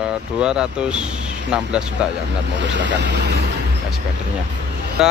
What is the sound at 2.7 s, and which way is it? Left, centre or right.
Speech, right.